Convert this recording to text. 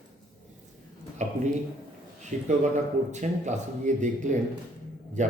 আপনি শিক্ষকতা করছেন, ক্লাসে গিয়ে দেখলেন যে।